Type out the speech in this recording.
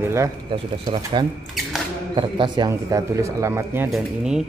Alhamdulillah kita sudah serahkan kertas yang kita tulis alamatnya, dan ini.